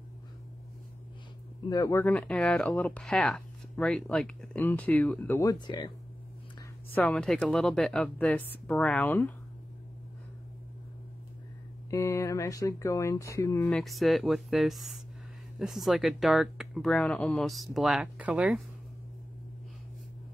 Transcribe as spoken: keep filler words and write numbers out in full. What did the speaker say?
That we're gonna add a little path right like into the woods here. So I'm gonna take a little bit of this brown and I'm actually going to mix it with this. This is like a dark brown, almost black color.